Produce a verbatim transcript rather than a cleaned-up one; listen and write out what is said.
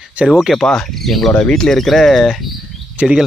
சரி ஓகேப்பா, எங்களோட வீட்டில் இருக்கிற செடிகள்.